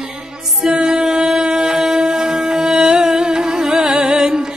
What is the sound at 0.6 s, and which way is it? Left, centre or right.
Music, right.